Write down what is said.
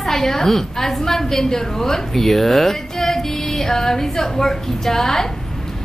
Saya Azman bin Derun. Ya. Bekerja di Resort World Kijal.